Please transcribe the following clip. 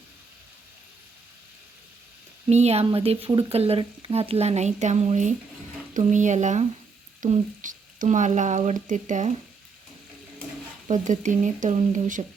मी यामध्ये food colour घातला नाही, त्यामुळे तुम्ही याला तुम्हाला आवडते त्या पद्धतीने तळून घेऊ शकता.